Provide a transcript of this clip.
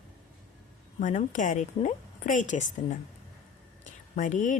మనం క్యారెట్ని ఫ్రై చేస్తున్నాం. మరీ.